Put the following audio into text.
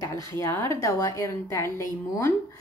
تاع الخيار، دوائر نتاع الليمون.